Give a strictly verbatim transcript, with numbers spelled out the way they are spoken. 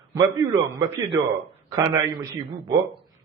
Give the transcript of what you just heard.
မပြုတော့မဖြစ်တော့ခံနိုင်မရှိဘူးပေါ့။